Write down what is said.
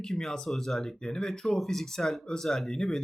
Kimyasal özelliklerini ve çoğu fiziksel özelliğini belirtir.